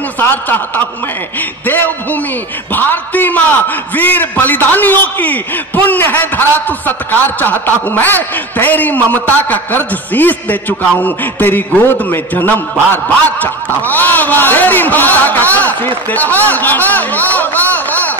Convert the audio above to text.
निसार चाहता हूं मैं। देवभूमि भारती माँ वीर बलिदानियों की पुण्य है धरा तू सत्कार चाहता हूं मैं। तेरी ममता का कर्ज शीश दे चुका हूं, तेरी गोद में जन्म बार बार चाहता हूं। तेरी ममता का कर्ज शीश दे चुका हूं।